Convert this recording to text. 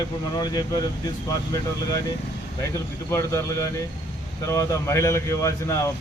ఇప్పుడు మన వాళ్ళు చెప్పారు, విద్యుత్ స్మార్ట్ మీటర్లు కానీ, రైతులకు గిట్టుబాటు ధరలు కానీ, తర్వాత మహిళలకు ఇవ్వాల్సిన.